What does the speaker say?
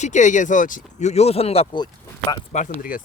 쉽게 얘기해서 요 선 갖고 말씀드리겠습니다.